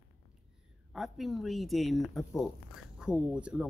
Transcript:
I've been reading a book called Long